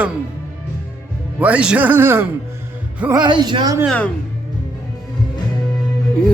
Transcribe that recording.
Vay canım. Vay canım.